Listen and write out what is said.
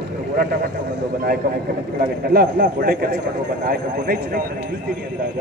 ಹೋರಾಟ ಮಾಡ್ಕೊಂಡು ಬಂದ ಒಬ್ಬ ನಾಯಕ, ಮುಖ್ಯಮಂತ್ರಿಗಳಾಗಿದ್ದೆಲ್ಲ ಒಳ್ಳೆ ಕೆಲಸ ಮಾಡುವ ಒಬ್ಬ ನಾಯಕ ಕೊನೆ ಚುನಾವಣೆ ನಿಲ್ತೀನಿ ಅಂದಾಗ.